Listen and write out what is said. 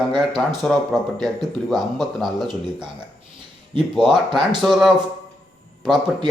Transfer of property act பிரிவு 54இல் சொல்லியிருக்காங்க. இப்போது transfer of property.